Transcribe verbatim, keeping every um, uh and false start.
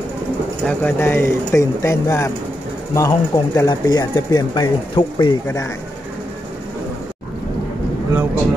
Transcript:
แล้วก็ได้ตื่นเต้นว่า มาฮ่องกงแต่ละปีอาจจะเปลี่ยนไปทุกปีก็ได้ เรากำ